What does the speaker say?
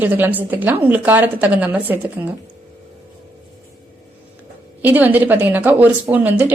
20 gram சேர்த்துக்கலாம். உங்களுக்கு காரத்தை தகுந்த மாதிரி சேர்த்துக்கோங்க. இது வந்துட்டு பார்த்தீங்கன்னாக்கா ஒரு ஸ்பூன் வந்து.